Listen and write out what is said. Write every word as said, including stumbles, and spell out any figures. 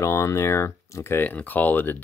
On there, okay, and call it a